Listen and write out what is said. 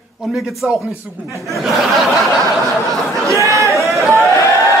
Und mir geht's auch nicht so gut. Yeah!